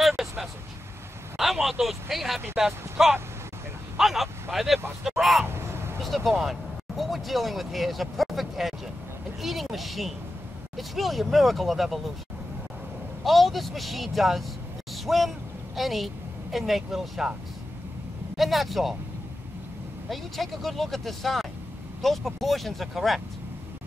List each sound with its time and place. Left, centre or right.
0.0 s vehicle: centre
1.4 s speech: centre
5.1 s a sound: centre
5.4 s a sound: right
6.0 s speech: centre
13.2 s speech: centre
18.3 s speech: centre
20.1 s speech: centre